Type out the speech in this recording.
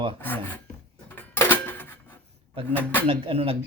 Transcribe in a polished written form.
Ayan. Pag nag ano nag